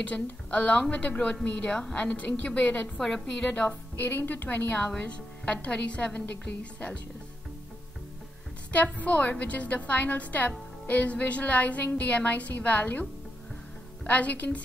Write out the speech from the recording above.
Agent along with the growth media, and it's incubated for a period of 18 to 20 hours at 37 degrees Celsius. Step 4, which is the final step, is visualizing the MIC value. As you can